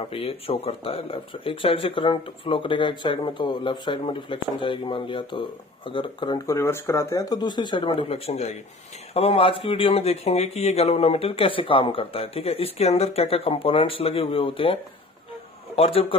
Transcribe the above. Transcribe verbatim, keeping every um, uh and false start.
पे ये शो करता है। लेफ्ट एक साइड से करंट फ्लो करेगा एक साइड में तो लेफ्ट साइड में डिफ्लेक्शन जाएगी मान लिया, तो अगर करंट को रिवर्स कराते हैं तो दूसरी साइड में डिफ्लेक्शन जाएगी। अब हम आज की वीडियो में देखेंगे कि ये गैल्वेनोमीटर कैसे काम करता है, ठीक है, इसके अंदर क्या क्या कंपोनेंट्स लगे हुए होते हैं और जब।